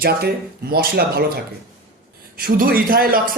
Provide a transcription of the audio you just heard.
যাতে মশলা ভালো থাকে। শুধু ইথাইল।